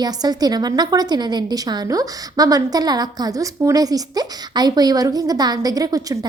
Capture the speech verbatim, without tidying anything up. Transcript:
అస్సలు తినమన్నా కూడా తినదండి షాను. మా మనతల్లి అలా కాదు, స్పూన్ వేసి ఇస్తే అయిపోయే వరకు ఇంకా దాని దగ్గరే కూర్చుంటుంది.